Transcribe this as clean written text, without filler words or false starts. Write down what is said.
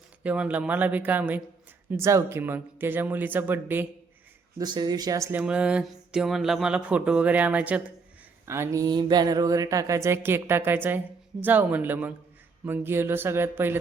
ते म्हणला मला बी काम आहे, जाऊ की मग. त्याच्या मुलीचा बड्डे दुसऱ्या दिवशी असल्यामुळं तो म्हणला मला फोटो वगैरे आणायच्यात आणि बॅनर वगैरे टाकायचा आहे, केक टाकायचा आहे, जाऊ म्हणलं मग. मग गेलो सगळ्यात पहिले.